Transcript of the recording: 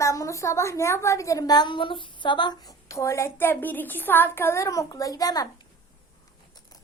Ben bunu sabah ne yapabilirim? Ben bunu sabah tuvalette 1-2 saat kalırım, okula gidemem.